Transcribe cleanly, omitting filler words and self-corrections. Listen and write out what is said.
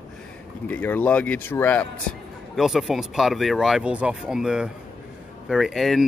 You can get your luggage wrapped. It also forms part of the arrivals off on the very end.